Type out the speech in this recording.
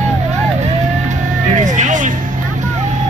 Here he's going.